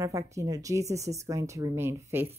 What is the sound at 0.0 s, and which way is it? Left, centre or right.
Speech, centre.